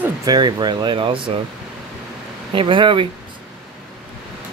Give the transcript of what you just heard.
A very bright light also. Hey, but Hobie.